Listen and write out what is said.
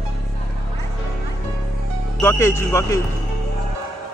Go KG, go KG.